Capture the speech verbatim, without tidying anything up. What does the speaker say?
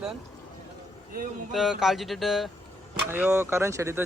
इथं कालची डेट यो करण शेट इथं.